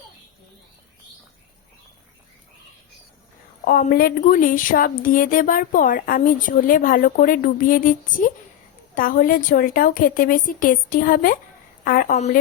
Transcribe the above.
অমলেটগুলি সব দিয়ে দেবার পর আমি ঝোলে ভালো করে ডুবিয়ে দিচ্ছি, তাহলে ঝোলটাও খেতে বেশি টেস্টি হবে আর অমলেট।